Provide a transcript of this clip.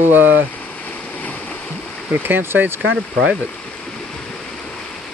Little campsite's kind of private.